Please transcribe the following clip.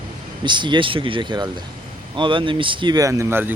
Miski geç sökecek herhalde. Ama ben de miskiyi beğendim verdiği.